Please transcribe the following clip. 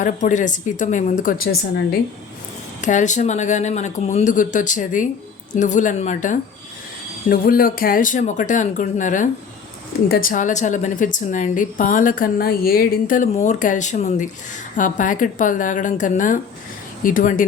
కారపొడి రెసిపీతో మేము ముందుకు వచ్చేసానండి. కాల్షియం అనగానే మనకు ముందు గుర్తొచ్చేది నువ్వులు అనమాట. నువ్వుల్లో కాల్షియం ఒకటే అనుకుంటున్నారా? ఇంకా చాలా చాలా బెనిఫిట్స్ ఉన్నాయండి. పాల కన్నా ఏడింతలు మోర్ కాల్షియం ఉంది. ఆ ప్యాకెట్ పాలు తాగడం కన్నా ఇటువంటి.